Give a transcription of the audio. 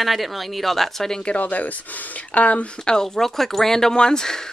I didn't really need all that, so I didn't get all those. Oh, real quick, random ones.